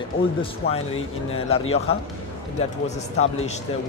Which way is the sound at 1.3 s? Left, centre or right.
Centre.